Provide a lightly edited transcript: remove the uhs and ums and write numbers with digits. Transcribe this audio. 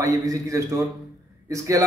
आइए विजिट कीजिए स्टोर। इसके अलावा।